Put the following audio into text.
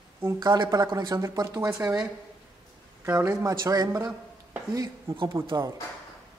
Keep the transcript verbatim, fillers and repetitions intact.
Un cable para la conexión del puerto U S B, cables macho-hembra y un computador.